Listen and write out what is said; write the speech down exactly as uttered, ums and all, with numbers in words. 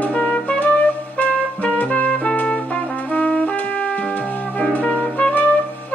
(no speech)